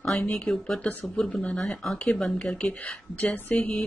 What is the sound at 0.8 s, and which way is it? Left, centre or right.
A woman's voice, left.